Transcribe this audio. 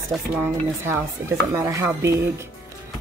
Stuff long in this house. It doesn't matter how big.